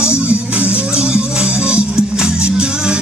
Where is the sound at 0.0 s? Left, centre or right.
Right.